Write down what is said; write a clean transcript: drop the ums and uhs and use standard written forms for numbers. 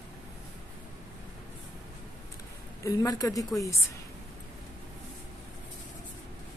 الماركة دي كويسة.